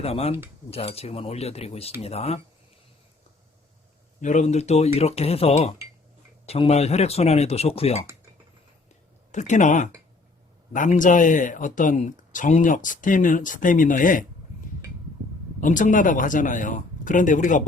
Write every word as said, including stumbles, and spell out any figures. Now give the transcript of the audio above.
다만 이제 지금은 올려드리고 있습니다. 여러분들도 이렇게 해서 정말 혈액순환에도 좋고요. 특히나 남자의 어떤 정력 스태미, 스태미너에 엄청나다고 하잖아요. 그런데 우리가